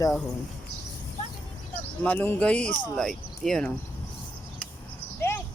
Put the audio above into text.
Dahon. Malunggay is life. Yan o.